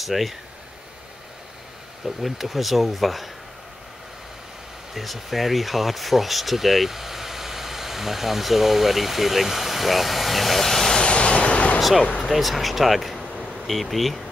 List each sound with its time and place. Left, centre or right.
0.0 s speech: centre
2.0 s speech: centre
4.9 s speech: centre
11.1 s vehicle: left
12.2 s speech: centre